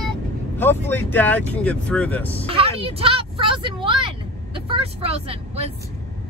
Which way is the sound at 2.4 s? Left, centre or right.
Centre.